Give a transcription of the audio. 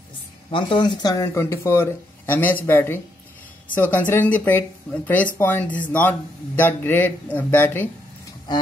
1624 mAh battery. So considering the price point, this is not that great battery.